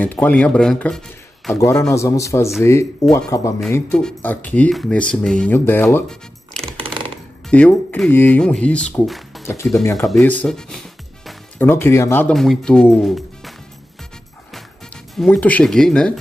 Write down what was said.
Com a linha branca. Agora nós vamos fazer o acabamento aqui nesse meinho dela. Eu criei um risco aqui da minha cabeça. Eu não queria nada muito, muito cheguei, né?